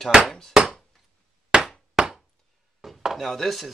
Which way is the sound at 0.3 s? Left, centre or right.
Centre.